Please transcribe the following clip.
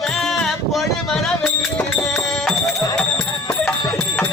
பொடி மர வெயிலிலே.